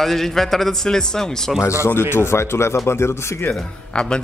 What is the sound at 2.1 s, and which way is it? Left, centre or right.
Speech, left.